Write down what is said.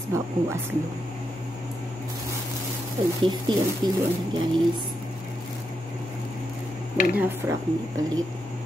Ba o aslo. Tag 50 ang kilo ani, guys. 1/2 ra akong ipalit.